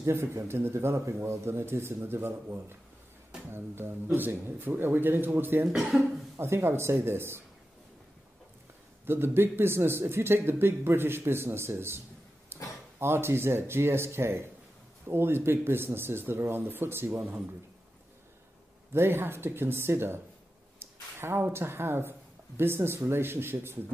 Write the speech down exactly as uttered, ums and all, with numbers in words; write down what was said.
Significant in the developing world than it is in the developed world. And um, losing. If we, are we getting towards the end? I think I would say this, that the big business, if you take the big British businesses, R T Z, G S K, all these big businesses that are on the F T S E one hundred, they have to consider how to have business relationships with